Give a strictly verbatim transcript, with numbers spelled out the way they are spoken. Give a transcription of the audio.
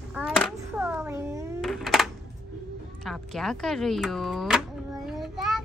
Are you throwing? आप क्या कर रही हो?